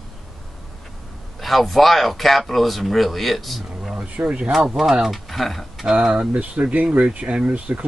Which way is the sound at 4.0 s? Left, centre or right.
Right.